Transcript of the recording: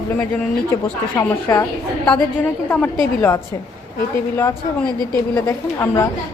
প্রবলেমের জন্য নিচে বসতে সমস্যা, তাদের জন্য কিন্তু আমার টেবিলও আছে, এই টেবিলও আছে। এবং এই যে টেবিলে দেখেন আমরা